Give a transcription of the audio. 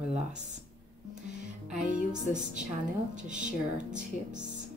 Loss. I use this channel to share tips,